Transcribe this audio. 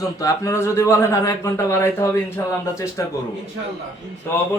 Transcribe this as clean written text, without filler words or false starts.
আপনারা যদি বলেন আর 1 ঘন্টা বাড়াইতে হবে, ইনশাল্লাহ আমরা চেষ্টা করব। তো।